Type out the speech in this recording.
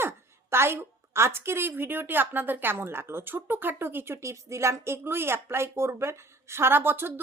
তাই আজকের এই ভিডিওটি আপনাদের কেমন লাগলো? ছোট্টখাট্ট কিছু টিপস দিলাম, এগুলোই অ্যাপ্লাই করবেন সারা বছর।